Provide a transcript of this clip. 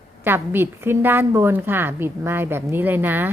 จับบิดขึ้นด้านบนค่ะ บิดมาแบบนี้เลยนะ